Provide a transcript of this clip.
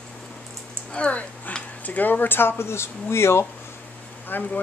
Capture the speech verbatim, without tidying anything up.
Alright, to go over top of this wheel, I'm going